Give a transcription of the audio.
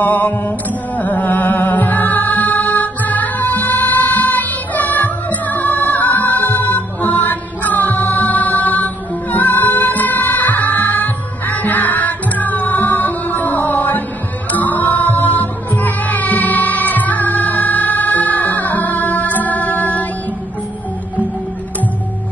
ง